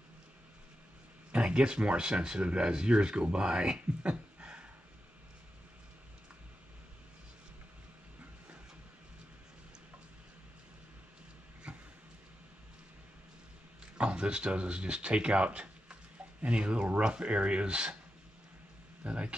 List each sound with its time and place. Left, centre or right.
1.3 s speech: centre
11.7 s a sound: right
13.9 s speech: right
19.0 s speech: right